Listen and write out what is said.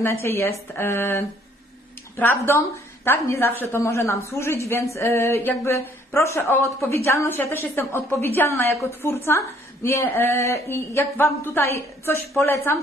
Internecie jest prawdą, tak? Nie zawsze to może nam służyć, więc jakby proszę o odpowiedzialność. Ja też jestem odpowiedzialna jako twórca i jak Wam tutaj coś polecam,